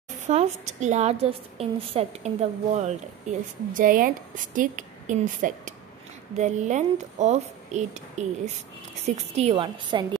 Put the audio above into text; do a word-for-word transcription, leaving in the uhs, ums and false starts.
First largest insect in the world is giant stick insect. The length of it is sixty-one centimeters.